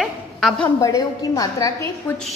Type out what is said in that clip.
अब हम बड़े ऊ की मात्रा के कुछ